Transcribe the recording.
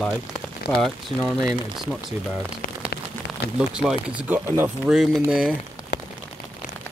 Like, but you know what I mean, it's not too bad. It looks like it's got enough room in there.